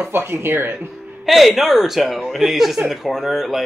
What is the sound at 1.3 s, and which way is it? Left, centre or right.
Speech, centre.